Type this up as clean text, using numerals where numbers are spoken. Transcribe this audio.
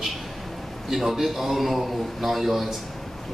You know, did the whole normal 9 yards.